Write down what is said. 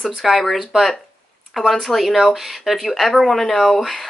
Subscribers, but I wanted to let you know that if you ever want to know